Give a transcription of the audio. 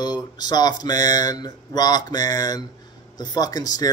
Soft Man, Rock Man, the fucking